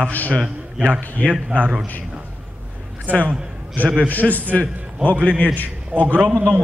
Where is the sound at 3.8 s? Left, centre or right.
Left.